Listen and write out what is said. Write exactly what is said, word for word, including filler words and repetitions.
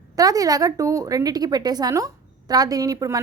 తర్వాత ఇలాగ టూ రెండింటికి పెట్టేశాను. తర్వాత దీనిని ఇప్పుడు మనం.